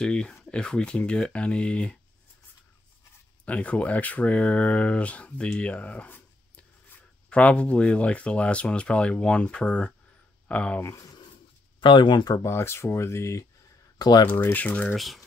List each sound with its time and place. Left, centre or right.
0.0 s speech: centre
3.4 s speech: centre
10.8 s speech: left
11.8 s speech: left
12.4 s speech: left
13.9 s speech: left
14.2 s speech: left
15.0 s speech: centre